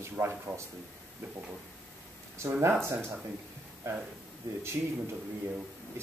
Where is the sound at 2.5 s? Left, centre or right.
Right.